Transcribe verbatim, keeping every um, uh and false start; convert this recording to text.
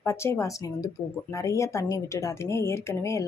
பச்சை வாசனை வந்து போகும். நிறைய தண்ணி விட்டுடாதீங்க. ஏற்கனவே.